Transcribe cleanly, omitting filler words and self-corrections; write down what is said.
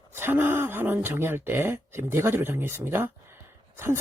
산화환원 정의할 때 네 가지로 정의했습니다. 산소.